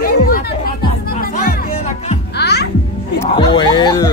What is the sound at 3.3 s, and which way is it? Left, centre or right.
Speech, centre.